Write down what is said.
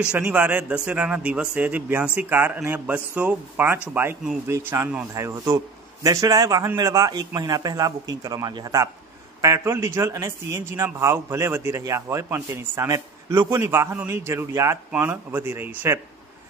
શનિવારે દશેરાના દિવસે જ 82 કાર અને 205 બાઇકનું વેચાણ નોંધાયું હતું. દશેરાએ વાહન મેળવવા એક મહિના પહેલા બુકિંગ કરવામાં આવ્યા હતા. પેટ્રોલ, ડીઝલ અને સીએનજીના ભાવ ભલે વધી રહ્યા હોય, પણ તેની સામે લોકોની વાહનોની જરૂરિયાત પણ વધી રહી છે.